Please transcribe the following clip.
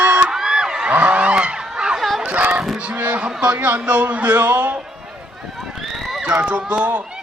아, 자, 회심의 한 방이 안 나오는데요. 자, 좀 더.